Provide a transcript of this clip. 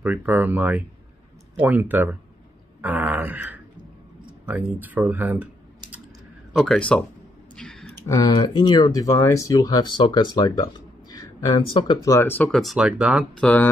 Prepare my pointer. I need third hand. Okay, so in your device you'll have sockets like that, and sockets like that.